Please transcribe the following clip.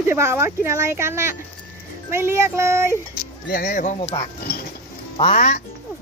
จะบอกว่ากินอะไรกันน่ะ ไม่เรียกเลย เรียกให้พ่อมาปาก ป้า